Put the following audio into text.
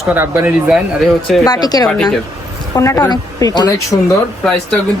Afghani design. আর এই হচ্ছে বাটিকের ওড়না। বাটিকের। ওড়নাটা অনেক প্রিটি, অনেক সুন্দর। প্রাইসটা কিন্তু।